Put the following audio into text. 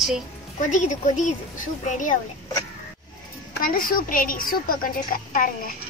கொதிக்குது கொதிக்குது, soup ready ஆகல. வந்து சூப் ரெடி. சூப்பை கொஞ்சம் பாருங்க.